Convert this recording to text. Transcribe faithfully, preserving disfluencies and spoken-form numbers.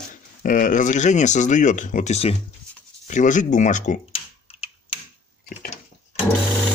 Разрежение создает, вот если приложить бумажку.